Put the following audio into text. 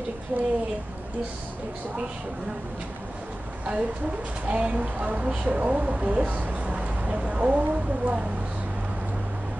Declare this exhibition open, and I wish you all the best and for all the ones.